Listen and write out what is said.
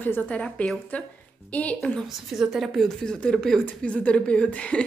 Fisioterapeuta. E, nossa, fisioterapeuta, fisioterapeuta, fisioterapeuta.